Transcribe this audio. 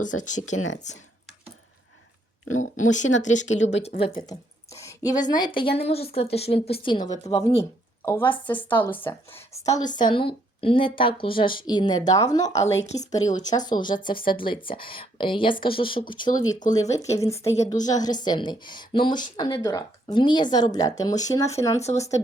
За чи кінець? Ну, мужчина трішки любить випити. І ви знаєте, я не можу сказати, що він постійно випивав. Ні. А у вас це сталося. Сталося, ну, не так уже ж і недавно, але якийсь період часу вже це все длиться. Я скажу, що чоловік, коли вип'є, він стає дуже агресивний. Но мужчина не дурак, вміє заробляти, мужчина фінансово стабільний.